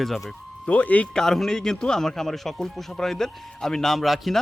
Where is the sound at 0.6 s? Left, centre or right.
Left.